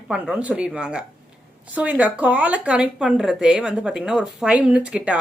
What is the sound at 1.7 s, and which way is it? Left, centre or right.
Speech, right.